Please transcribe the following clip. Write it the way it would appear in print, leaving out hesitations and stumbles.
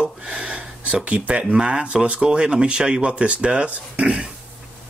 So keep that in mind. So let's go ahead and let me show you what this does.